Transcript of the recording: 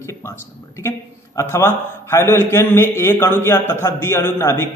5 number, ठीक है। अथवा हैलोएल्केन में एक अणु या तथा द्वि अणुक नाभिक।